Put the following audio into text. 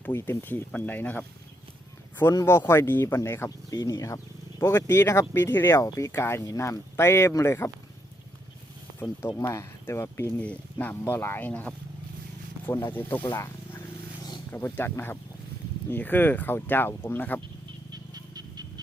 ปุ๋ยเต็มที่ปานใดนะครับ ฝนบ่ค่อยดีปานใดครับ ปีนี้นะครับ ปกตินะครับ ปีที่แล้วปีกายนี่น้ำเต็มเลยครับ ฝนตกมา แต่ว่าปีนี้น้ำบ่หลายนะครับ ฝนอาจจะตกหลา ก็บ่จักนะครับ นี่คือข้าวเจ้าผมนะครับ